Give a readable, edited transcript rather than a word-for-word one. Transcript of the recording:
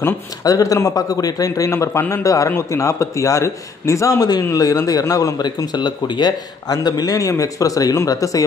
அதுக்கடுத்து நம்ம பார்க்கக்கூடிய ட்ரெயின் நம்பர் 12646 நிசாமுதீனில் இருந்து எர்ணாகுளம் வரைக்கும் செல்லக்கூடிய அந்த மில்லேனியம் எக்ஸ்பிரஸ் ரயிலும் ரத்து செய்ய.